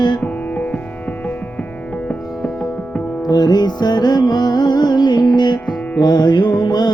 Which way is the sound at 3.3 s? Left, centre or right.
Left.